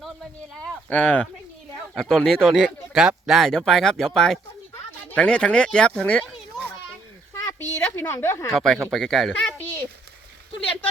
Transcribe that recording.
นไม่มีแล้ว เออ ไม่มีแล้ว เอาต้นนี้ต้นนี้ครับได้เดี๋ยวไปครับ เดี๋ยวไป ทางนี้ทางนี้เจี๊ยบทางนี้ 5 ปีแล้วพี่น้องเด้อ เข้าไปเข้าไปใกล้ๆเลย 5 ปี ทุเรียนต้น